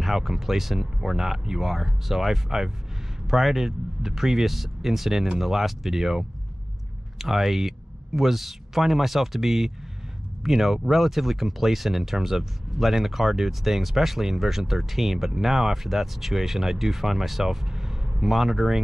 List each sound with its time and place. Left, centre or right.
0.0 s speech: centre